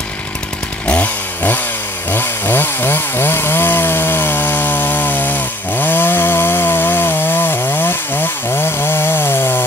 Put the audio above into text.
(no speech)